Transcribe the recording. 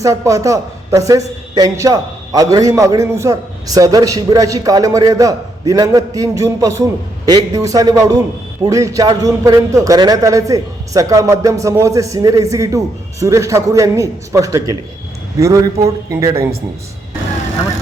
पाहता तसेच त्यांच्या आग्रही मागणीनुसार सदर शिबिराची कालमर्यादा दिनांक 3 जूनपासून एक दिवसाने वाढवून पुढील 4 जूनपर्यंत करण्यात आल्याचे सकाळ माध्यम समूहाचे सिनियर एक्झिक्युटिव्ह सुरेश ठाकूर यांनी स्पष्ट केले. Bureau report, India Times News.